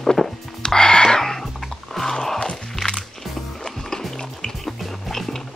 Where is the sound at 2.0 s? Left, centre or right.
Centre.